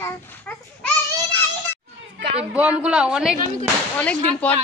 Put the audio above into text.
এই বমগুলা অনেক অনেক দিন পর।